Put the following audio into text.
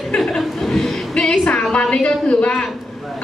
นี่อีก3 วันนี่ก็คือว่า